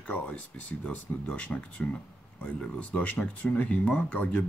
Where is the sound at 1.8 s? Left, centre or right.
Left.